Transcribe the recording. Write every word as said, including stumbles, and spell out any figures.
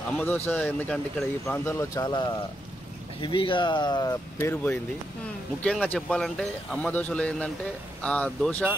అమ్మ దోశ ఎందుకంటే ఇక్కడ ఈ ప్రాంతంలో చాలా హెవీగా పేరు పోయింది. ముఖ్యంగా చెప్పాలంటే అమ్మ దోశలో ఏంటంటే ఆ దోశ.